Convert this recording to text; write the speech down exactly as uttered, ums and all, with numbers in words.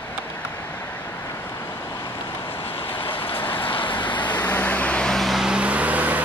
(no speech)